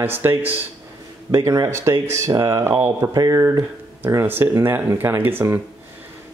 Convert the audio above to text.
Steaks, bacon wrapped steaks, all prepared. They're going to sit in that and kind of get some